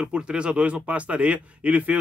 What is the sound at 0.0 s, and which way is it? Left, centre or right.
Speech, right.